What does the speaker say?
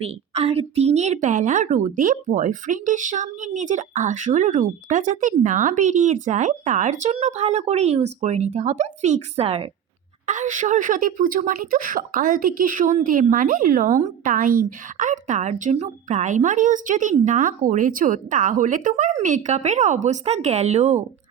আর দিনের বেলা রোদে বয়ফ্রেন্ডের সামনে নিজের আসল রূপটা যাতে না বেরিয়ে যায়, তার জন্য ভালো করে ইউজ করে নিতে হবে ফিক্সার। আর সরস্বতী পুজো মানে তো সকাল থেকে সন্ধে, মানে লং টাইম। আর তার জন্য প্রাইমার ইউজ যদি না করেছো, তাহলে তোমার মেকআপের অবস্থা গেল।